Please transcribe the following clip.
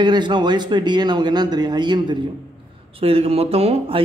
Integration of y square dA நமக்கு என்னன்னு தெரியும்? ஐன்னு தெரியும். ஸோ இதுக்கு மொத்தமும்.